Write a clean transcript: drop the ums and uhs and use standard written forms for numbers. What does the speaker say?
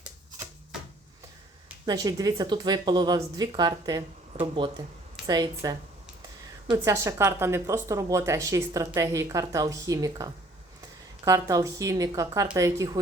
Значить, дивіться, тут випало у вас дві карти роботи. Це і це. Ну, ця ще карта не просто роботи, а ще й стратегії, карта алхіміка. Карта алхіміка, карта якихось.